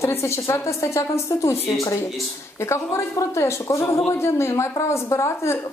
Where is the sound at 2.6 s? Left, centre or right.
Left.